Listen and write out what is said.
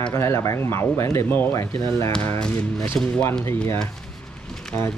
Có thể là bản mẫu, bản demo các bạn, cho nên là nhìn xung quanh thì.